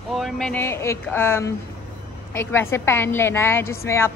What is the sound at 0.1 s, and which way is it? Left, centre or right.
Speech, centre.